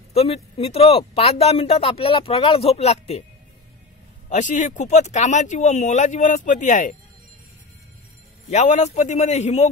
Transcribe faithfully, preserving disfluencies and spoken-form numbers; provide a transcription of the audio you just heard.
तो मित्र, पाच दहा मिनिटात आपल्याला प्रगाढ झोप लागते. अशी ही खूपच कामाची व मोलाची वनस्पती आहे. या वनस्पतीमध्ये हिमो.